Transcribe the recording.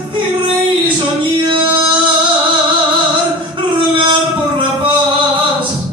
Y reír y soñar, rogar por la paz.